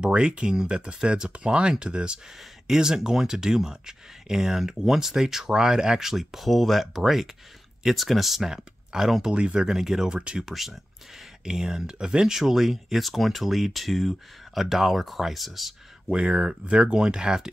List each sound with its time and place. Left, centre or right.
0.0 s speech: right; by 8.5 s centre
9.0 s speech: centre
9.3 s speech: right
9.7 s speech: centre
10.0 s speech: right
10.4 s speech: centre
11.4 s speech: centre
16.1 s speech: right